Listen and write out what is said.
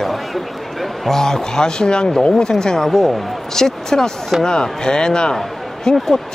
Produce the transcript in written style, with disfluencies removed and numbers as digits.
와, 과실향이 너무 생생하고 citrus나 배나 흰꽃.